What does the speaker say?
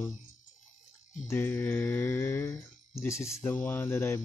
There, this is the one that I